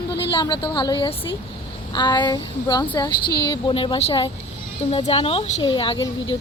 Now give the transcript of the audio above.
আলহামদুলিল্লাহ আমরা তো ভালোই আছি। আর ব্রঙ্কসে আসছি বোনের বাসায়, তোমরা জানো সেই আগের ভিডিও।